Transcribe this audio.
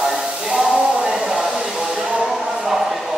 2番ホームの電車は9時55分発の急行。